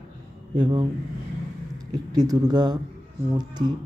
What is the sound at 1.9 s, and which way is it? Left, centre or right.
Speech, centre.